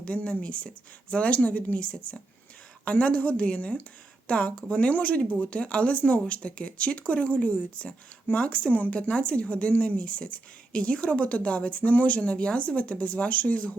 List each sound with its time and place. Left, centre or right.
0.0 s speech: left